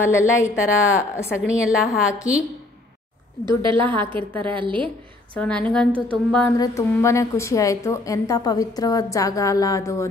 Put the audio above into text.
ಅಲ್ಲೆಲ್ಲ ಈ ಥರ ಸಗಣಿ ಎಲ್ಲ ಹಾಕಿ ದುಡ್ಡೆಲ್ಲ ಹಾಕಿರ್ತಾರೆ ಅಲ್ಲಿ. ಸೊ ನನಗಂತೂ ತುಂಬ ಅಂದರೆ ತುಂಬಾ ಖುಷಿ ಆಯಿತು. ಎಂಥ ಪವಿತ್ರವಾದ ಜಾಗ ಅಲ್ಲ ಅದು.